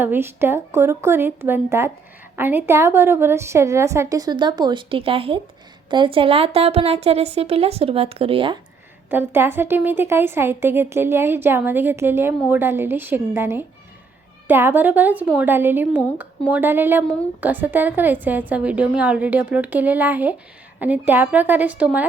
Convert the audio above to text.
चविष्ट कुरकुरीत बनतात आणि त्याबरोबरच शरीरासाठी सुद्धा पौष्टिक आहेत. तर चला आता आपण आजच्या रेसिपीला सुरुवात करूया. तर त्यासाठी मी ते काही साहित्य घेतलेली आहे, ज्यामध्ये घेतलेली आहे मोड आलेली शेंगदाणे, त्याबरोबरच मोड आलेली मूग. मोड आलेल्या मूग कसं तयार करायचं याचा व्हिडिओ मी ऑलरेडी अपलोड केलेला आहे आणि त्याप्रकारेच तुम्हाला.